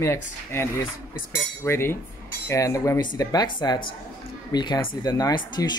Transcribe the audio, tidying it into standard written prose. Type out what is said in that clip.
Mix and is spec ready. And when we see the back side, we can see the nice tissue.